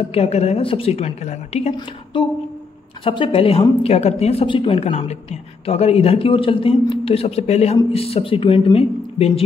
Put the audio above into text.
सब क्या कहलाएगा, सब्स्टिट्यूएंट कहलाएगा, ठीक है। तो सबसे पहले हम क्या करते हैं, सब्स्टिट्यूएंट का नाम लिखते हैं। तो अगर इधर की ओर चलते हैं तो सबसे पहले हम इस सब्स्टिट्यूएंट में बेंजीन।